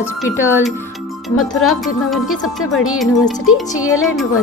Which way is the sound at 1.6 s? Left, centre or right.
Centre.